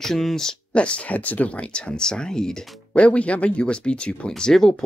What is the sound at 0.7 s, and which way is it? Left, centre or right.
Speech, left.